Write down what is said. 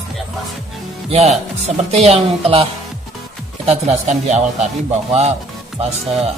Setiap fasenya. Ya, seperti yang telah kita jelaskan di awal tadi bahwa fase